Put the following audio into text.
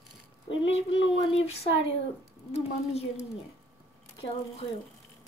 Foi mesmo no aniversário de uma amiga minha que ela morreu.